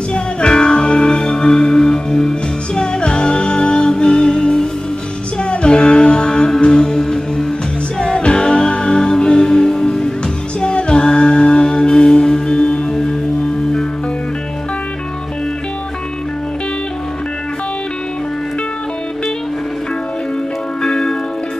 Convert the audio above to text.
Llévame, llévame, llévame, llévame, llévame.